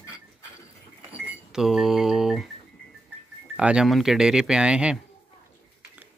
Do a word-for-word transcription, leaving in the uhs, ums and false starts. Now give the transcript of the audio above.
तो आज हम उनके डेरे पे आए हैं।